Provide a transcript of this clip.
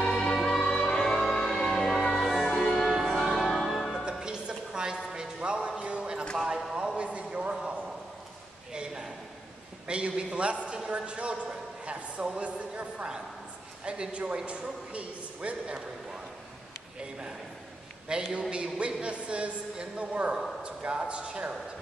That the peace of Christ may dwell in you and abide always in your home. Amen. May you be blessed in your children, have solace in your friends, and enjoy true peace with everyone. Amen. May you be witnesses in the world to God's charity.